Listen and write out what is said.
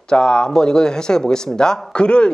자, 한번 이걸 해석해 보겠습니다. 글을